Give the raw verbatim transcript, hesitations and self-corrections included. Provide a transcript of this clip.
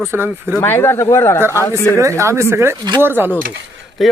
आम्ही फिरत होतो. तर आम्ही सगळे आम्ही सगळे बोर झालो होतो. तर.